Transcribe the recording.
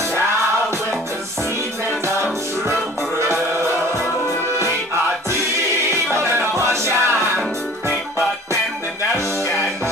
Child with conceiving of true groove. We are deeper than abortion, deeper than the notion.